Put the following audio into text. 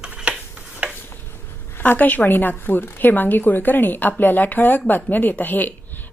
आकाशवाणी नागपूर, हेमांगी कुलकर्णी आपल्याला ठळक बातम्या देत आहे.